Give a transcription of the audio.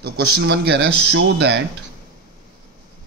तो क्वेश्चन 1 कह रहा है शो that.